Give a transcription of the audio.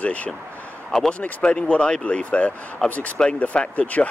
Position. I wasn't explaining what I believe there. I was explaining the fact that